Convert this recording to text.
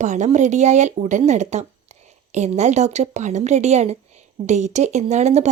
പണം റെഡിയായാൽ ഉടൻ നടത്താം. എന്നാൽ ഡോക്ടർ, പണം റെഡിയാണ്. ഡേറ്റ് എന്നാണെന്ന്.